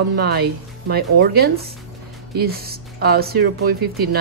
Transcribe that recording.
My organs is 0.59.